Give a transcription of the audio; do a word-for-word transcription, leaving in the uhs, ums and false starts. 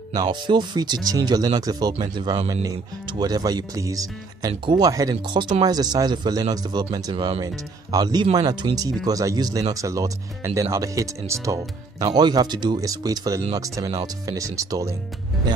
Now feel free to change your Linux development environment name to whatever you please and go ahead and customize the size of your Linux development environment. I'll leave mine at twenty because I use Linux a lot, and then I'll hit install. Now all you have to do is wait for the Linux terminal to finish installing. Now